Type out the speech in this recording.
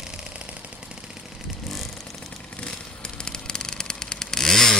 (no speech)